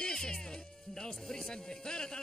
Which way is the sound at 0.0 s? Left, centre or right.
Left.